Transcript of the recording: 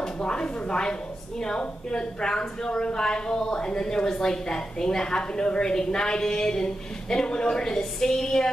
A lot of revivals, you know, Brownsville revival, and then there was like that thing that happened over at Ignited, and then it went over to the stadium.